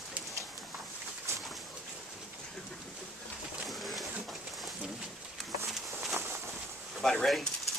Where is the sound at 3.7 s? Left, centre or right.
Centre.